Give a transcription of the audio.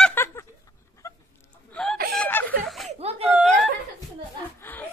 僕の。